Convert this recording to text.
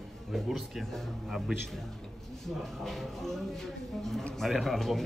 Уйгурские обычные. Наверное, надо было.